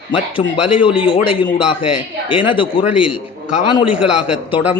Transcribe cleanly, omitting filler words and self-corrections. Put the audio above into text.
மற்றும் வலையொலி ஓடையினூடாக எனது குரலில் காணொளிகளாக தொடர்ந்து.